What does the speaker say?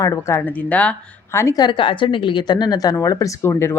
ಮಾಡುವ ಕಾರಣದಿಂದ ಹಾನಿಕಾರಕ ಆಚರಣೆಗಳಿಗೆ ತನ್ನನ್ನು ತಾನು ಒಳಪಡಿಸಿಕೊಂಡಿರುವ.